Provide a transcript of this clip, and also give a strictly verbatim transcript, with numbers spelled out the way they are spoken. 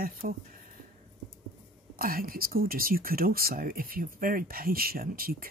Careful. I think it's gorgeous. You could also, if you're very patient, you could.